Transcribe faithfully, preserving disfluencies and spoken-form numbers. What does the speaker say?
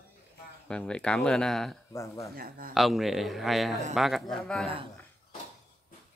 Vâng, vậy cảm ơn vâng, vâng. Ông này hai bác ạ. Dạ vâng.